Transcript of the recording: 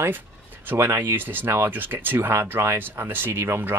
So when I use this now, I'll just get two hard drives and the cdrom drive.